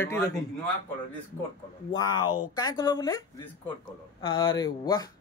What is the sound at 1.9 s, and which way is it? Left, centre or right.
Speech, centre.